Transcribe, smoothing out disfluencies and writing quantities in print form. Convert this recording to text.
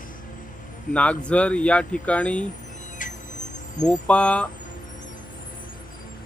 नागझर या ठिकाणी मोपा.